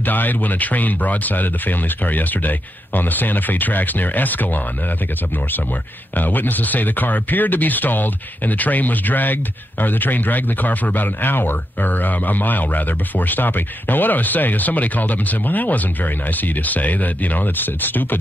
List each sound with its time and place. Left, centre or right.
0.0 s speech: left
6.1 s speech: left